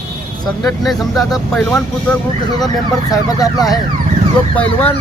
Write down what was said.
संघटने समजा आता पैलवान पुतळा ग्रुप जसं मेंबर साहेबाचा आपला आहे, तो पैलवान.